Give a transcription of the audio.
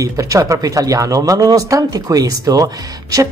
Perciò è proprio italiano, ma nonostante questo c'è